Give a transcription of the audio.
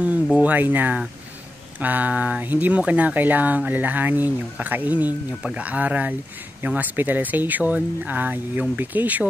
Buhay na hindi mo kailangang alalahanin yung kakainin, yung pag-aaral, yung hospitalization, yung vacation.